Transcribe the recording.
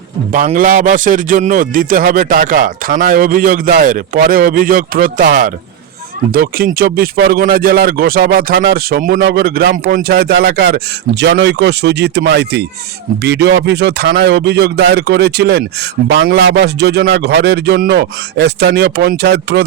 বাংলা আবাসের জন্য দিতে হবে টাকা, থানায় অভিযোগ দায়ের, পরে অভিযোগ প্রত্যাহার। দক্ষিণ 24 পরগনা জেলার গোসাবা থানার শম্ভুনগর গ্রাম পঞ্চায়েত এলাকার জনৈক সুজিত মাইতি বিডিও অফিস ও থানায় অভিযোগ দায়ের করেছিলেন বাংলা আবাস যোজনা ঘরের জন্য স্থানীয় পঞ্চায়েত প্রধান।